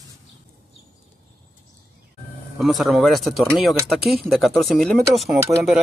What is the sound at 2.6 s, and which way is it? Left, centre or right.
Speech, centre.